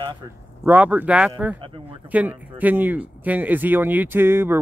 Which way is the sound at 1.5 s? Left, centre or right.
Right.